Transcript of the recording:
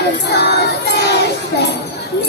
Sosește.